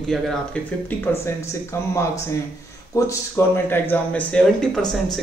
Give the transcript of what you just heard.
कि अगर आपके 50% से कम मार्क्स हैं, कुछ गवर्नमेंट एग्जाम में 70% से।